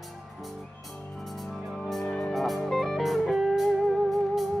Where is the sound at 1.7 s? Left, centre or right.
Centre.